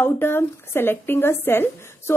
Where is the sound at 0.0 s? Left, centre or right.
Left.